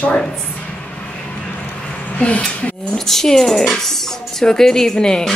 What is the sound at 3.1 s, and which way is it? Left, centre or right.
Speech, centre.